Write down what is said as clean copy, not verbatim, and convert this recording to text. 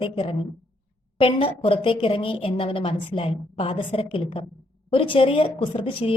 പുറത്തേക്കിറങ്ങി. പെണ്ണ് പുറത്തേക്കിറങ്ങി എന്നവന് മനസ്സിലായി. പാദസരക്കിലുക്കം. ഒരു ചെറിയ കുസൃതി.